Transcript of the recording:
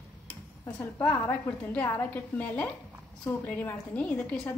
ಒಂದು ಸ್ವಲ್ಪ ಆರಕ್ಕೆ ಬಿಡ್ತೀನಿ ರೀ. ಆರಕ್ಕೆ ಇಟ್ಟ ಮೇಲೆ ಸೂಪ್ ರೆಡಿ ಮಾಡ್ತೀನಿ. ಇದಕ್ಕೆ.